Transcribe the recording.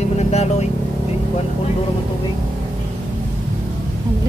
Mo nang daloy. Kuan pundo ra man tubig.